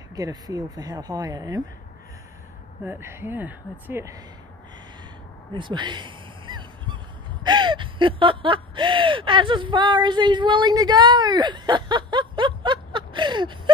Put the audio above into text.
Get a feel for how high I am. But yeah, that's it. This way. That's as far as he's willing to go.